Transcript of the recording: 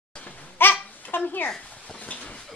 Come here.